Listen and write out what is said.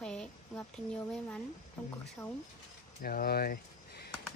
Khỏe, gặp thật nhiều may mắn trong cuộc sống. Rồi.